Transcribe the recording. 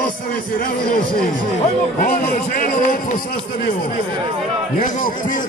Ostaviti ravnodušnim. Ovo je Ženo Rupo sastavio. Njegov prijatelj.